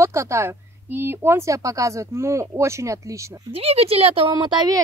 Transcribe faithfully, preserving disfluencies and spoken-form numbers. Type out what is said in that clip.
Катаю, и он себя показывает, ну, очень отлично. Двигатель этого мотовелика.